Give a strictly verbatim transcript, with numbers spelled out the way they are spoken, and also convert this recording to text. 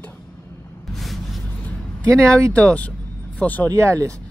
Tiene hábitos fosoriales.